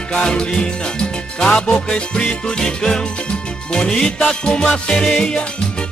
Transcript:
Carolina, cabocla espírito de cão, bonita como a sereia.